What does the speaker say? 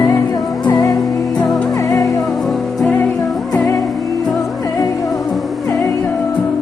Hey yo, hey yo, hey yo, hey yo, hey yo, hey yo, hey yo.